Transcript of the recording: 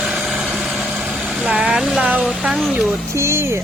ร้านเราตั้งอยู่ที่